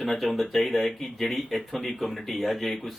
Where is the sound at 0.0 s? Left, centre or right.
Centre.